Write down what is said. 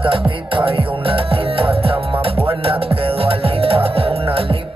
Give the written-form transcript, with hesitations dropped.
Tipa y una tipa está más buena que Dua Lipa, una lipa.